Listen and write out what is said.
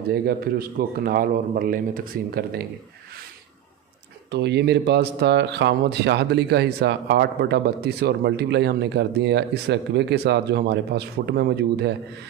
जाएगा, फिर उसको कनाल और मरले में तकसीम कर देंगे। तो ये मेरे पास था खामद शाहिद अली का हिस्सा 8/32 और मल्टीप्लाई हमने कर दिया इस रकबे के साथ जो हमारे पास फुट में मौजूद है।